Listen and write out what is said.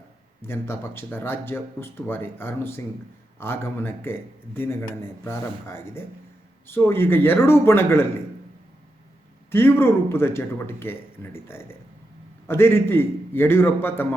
ಜನತಾ ಪಕ್ಷದ ರಾಜ್ಯ ಉಸ್ತುವಾರಿ ಅರುಣ್ ಸಿಂಗ್ ಆಗಮನಕ್ಕೆ ದಿನಗಣನೆ ಪ್ರಾರಂಭ ಆಗಿದೆ. ಸೊ ಈಗ ಎರಡೂ ಬಣಗಳಲ್ಲಿ ತೀವ್ರ ರೂಪದ ಚಟುವಟಿಕೆ ನಡೀತಾ ಇದೆ. ಅದೇ ರೀತಿ ಯಡಿಯೂರಪ್ಪ ತಮ್ಮ